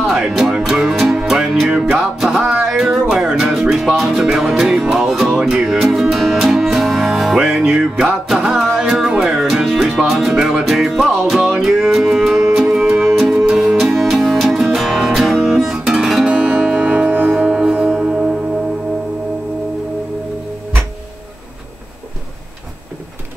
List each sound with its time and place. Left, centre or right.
0.0 s music: centre
16.3 s music: right
17.3 s music: centre